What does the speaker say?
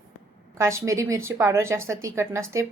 काश्मीरी मिरची पावडर जास्त तिखट नसते.